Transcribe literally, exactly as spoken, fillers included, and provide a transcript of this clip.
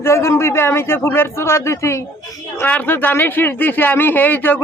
জগুন বিবি, আমি যে ফুলের তোড়া দিছি আর তো জানি শীষ দিছি, আমি সেই।